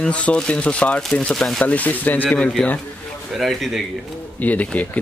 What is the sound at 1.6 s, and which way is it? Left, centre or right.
Speech, centre.